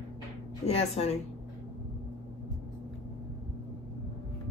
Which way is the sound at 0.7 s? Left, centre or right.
Centre.